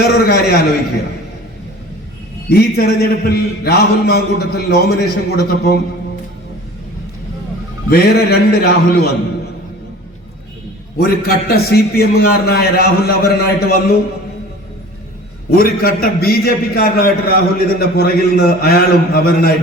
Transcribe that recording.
വേറൊരു കാര്യം ആലോചിക്കുക. ഈ തെരഞ്ഞെടുപ്പിൽ രാഹുൽ മാങ്കൂട്ടത്തിൽ നോമിനേഷൻ കൊടുത്തപ്പം വേറെ രണ്ട് രാഹുൽ വന്നു. ഒരു കട്ട CPM-കാരനായ രാഹുൽ അപരനായിട്ട് വന്നു. ഒരു കട്ട BJP-കാരനായിട്ട് രാഹുൽ ഇതിന്റെ പുറകിൽ നിന്ന് അയാളും അപരനായിട്ട്.